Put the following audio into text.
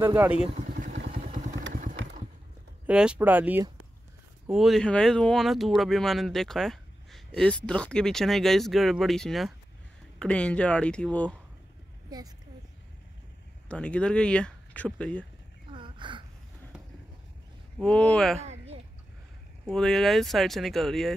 गाड़ी के रेस्ट पड़ा ली है। वो देखें गाइस, वो ना दूर अभी मैंने देखा है इस दरख्त के पीछे ना गाइस बड़ी सी ना क्रेन जा रही थी, वो पता नहीं किधर गई है, छुप गई है। वो है, वो देखिए गाइस साइड से निकल रही है।